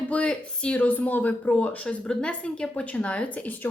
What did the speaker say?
Якби всі розмови про щось бруднесеньке починаються із чого.